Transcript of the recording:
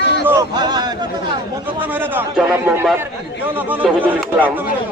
জনাব মোহাম্মদ তহিদুল ইসলাম।